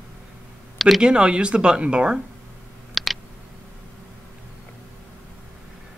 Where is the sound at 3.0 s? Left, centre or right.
Centre.